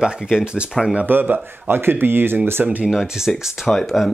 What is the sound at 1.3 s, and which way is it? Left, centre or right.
Speech, right.